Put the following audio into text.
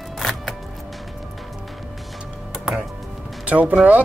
All right, to open her up.